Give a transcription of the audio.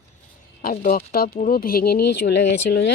আর ডগটা পুরো ভেঙে নিয়ে চলে গেছিলো।